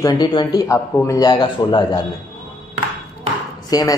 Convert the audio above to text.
2020 आपको मिल जाएगा 16,000 में। सेम।